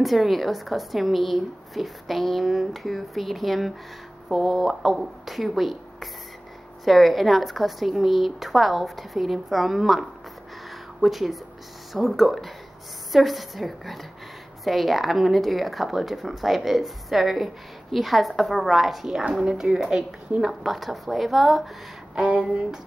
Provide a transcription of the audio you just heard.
Considering it was costing me 15 to feed him for 2 weeks. So, and now it's costing me 12 to feed him for a month, which is so good. So, so, so good. So yeah, I'm gonna do a couple of different flavors. So he has a variety. I'm gonna do a peanut butter flavor and